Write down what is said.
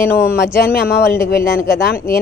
నేను మధ్యాహ్నమే అమ్మ వాళ్ళ ఇంటికి వెళ్ళాను కదా.